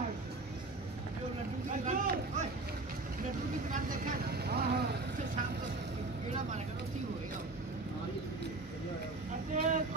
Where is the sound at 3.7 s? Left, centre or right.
Right.